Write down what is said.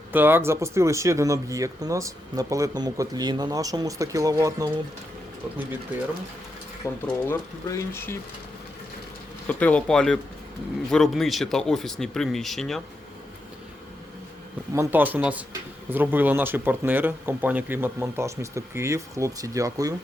Так, запустили ще один об'єкт у нас на пелетному котлі на нашому 100 кВт. Котли Бітерм, контролер BrainChip. Котел опалює виробничі та офісні приміщення. Монтаж у нас зробили наші партнери, компанія «Клімат Монтаж», місто Київ. Хлопці, дякую.